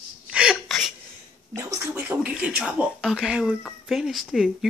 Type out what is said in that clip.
No one's gonna wake up. We're gonna get in trouble. Okay, we finished it. You.